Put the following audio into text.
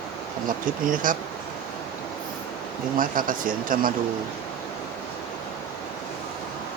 สำหรับคลิปนี้นะครับ เลี้ยงไม้ปลาเกษียณจะมาดู